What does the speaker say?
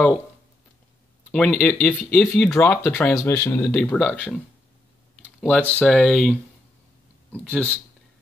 If you drop the transmission into deep reduction, let's say just